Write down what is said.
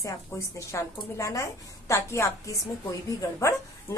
से आपको इस निशान को मिलाना है ताकि आपकी इसमें कोई भी गड़बड़।